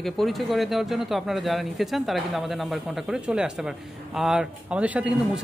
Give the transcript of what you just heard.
পরিচয় করে দেওয়ার জন্য। তো আপনারা যারা নিতে চান তারা কিন্তু আমাদের নাম্বার কন্ট্যাক্ট করে চলে আসতে পারেন। আর আমাদের সাথে কিন্তু মুসা।